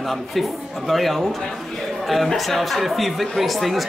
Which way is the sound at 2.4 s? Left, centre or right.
Centre.